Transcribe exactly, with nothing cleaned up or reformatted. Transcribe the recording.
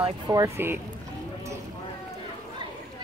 Like four feet.